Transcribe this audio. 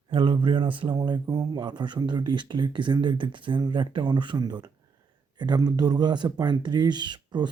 Hello everyone, আসসালামু আলাইকুম। আপনার সুন্দর একটি স্টিলের কিচেন র্যাক দেখতেছেন। র্যাকটা অনেক সুন্দর। এটা আপনার দৈর্ঘ্য আছে 35, প্রস্থ।